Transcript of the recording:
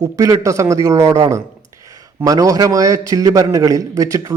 ഉപ്പിലിട്ട സംഗതികളോടാണ്. മനോഹരമായ ചില്ല് ഭരണികളിൽ വെച്ചിട്ടുള്ള.